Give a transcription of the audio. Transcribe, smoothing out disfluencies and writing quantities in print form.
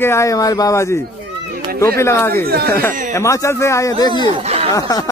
आए हमारे बाबा जी टोपी लगा के, हिमाचल से आए हैं, देखिए।